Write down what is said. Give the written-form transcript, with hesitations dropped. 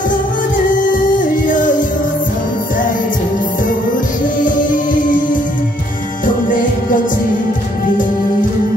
들려요 선사의 종소리 동백꽃이 피는.